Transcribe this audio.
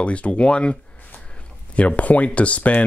At least one, point to spend.